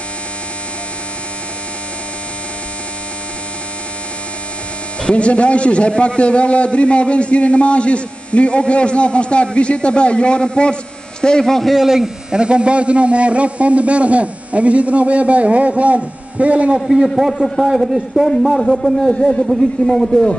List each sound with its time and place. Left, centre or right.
5.0 s a man's voice: left; by 11.7 s centre
11.7 s speech: centre
12.4 s a man's voice: right
17.4 s speech: centre
18.6 s a man's voice: centre